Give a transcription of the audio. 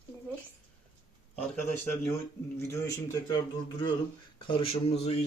Arkadaşlar, videoyu şimdi tekrar durduruyorum. Karışımımızı